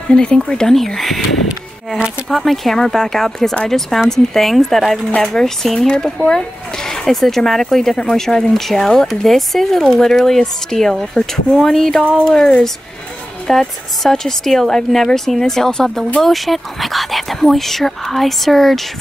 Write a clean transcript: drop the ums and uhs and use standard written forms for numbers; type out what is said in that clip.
And I think we're done here. I had to pop my camera back out because I just found some things that I've never seen here before. It's the Dramatically Different Moisturizing Gel. This is literally a steal for $20. That's such a steal. I've never seen this. They also have the lotion. Oh my god, they have the Moisture Eye Surge.